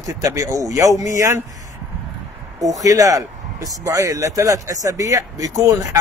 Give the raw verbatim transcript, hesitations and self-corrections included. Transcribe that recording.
تتبعوه يوميا، وخلال أسبوعين لثلاث أسابيع بيكون.